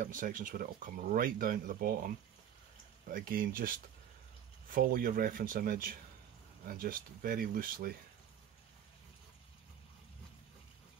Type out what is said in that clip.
Certain sections where it'll come right down to the bottom, but again, just follow your reference image and just very loosely.